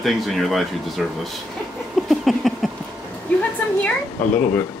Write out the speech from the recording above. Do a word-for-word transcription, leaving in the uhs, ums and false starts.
Things in your life, you deserve this. You had some here? A little bit.